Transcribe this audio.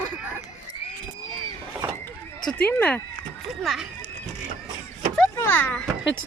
Tutayım mı? Tutma. Tutma. E,